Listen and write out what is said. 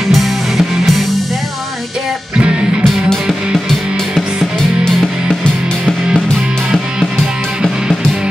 They wanna get my girl.